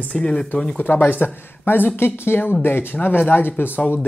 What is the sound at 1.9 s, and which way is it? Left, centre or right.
Speech, left.